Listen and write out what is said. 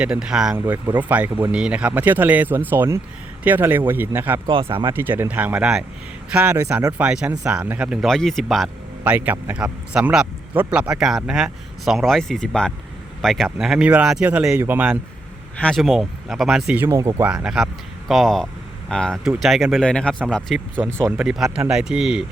จะเดินทางโดยขบวนรถไฟขบวนนี้นะครับมาเที่ยวทะเลสวนสน เที่ยวทะเลหัวหินนะครับก็สามารถที่จะเดินทางมาได้ ค่าโดยสารรถไฟชั้น3นะครับ120 บาทไปกลับนะครับสำหรับรถปรับอากาศนะฮะ240 บาทไปกลับนะฮะมีเวลาเที่ยวทะเลอยู่ประมาณ 5 ชั่วโมงนะประมาณ 4 ชั่วโมงกว่าๆนะครับก็ จุใจกันไปเลยนะครับสำหรับทริปสวนสนประดิพัทธ์ท่านใดที่